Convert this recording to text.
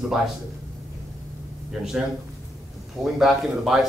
The bicep. You understand? Pulling back into the bicep.